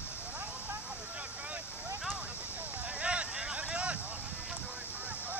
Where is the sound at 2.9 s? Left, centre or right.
Right.